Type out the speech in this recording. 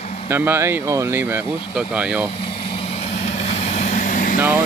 Tämä ei oo live, uskokaa jo. Nämä on.